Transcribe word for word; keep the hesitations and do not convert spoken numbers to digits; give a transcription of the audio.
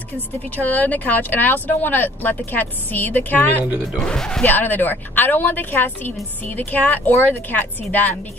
Can sniff each other on the couch, and I also don't want to let the cat see the cat. You mean under the door? Yeah, under the door. I don't want the cats to even see the cat or the cat see them.